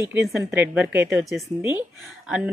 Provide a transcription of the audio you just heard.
Sequence and thread work అయితే వచ్చేసింది. And.